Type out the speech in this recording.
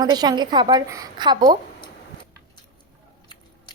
তোমাদের সঙ্গে খাবার খাবো।